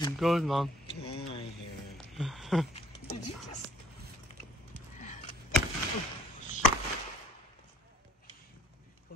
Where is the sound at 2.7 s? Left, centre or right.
Centre.